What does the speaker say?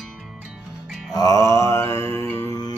I'm